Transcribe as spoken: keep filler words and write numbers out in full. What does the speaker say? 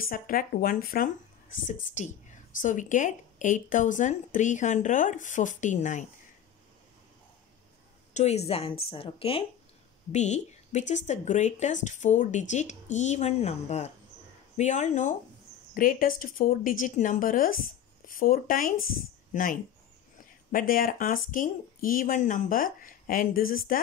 Subtract one from sixty. So we get eight thousand three hundred fifty-nine. two is the answer. Okay. B, which is the greatest four digit even number? We all know greatest four digit number is four times nine. But they are asking even number, and this is the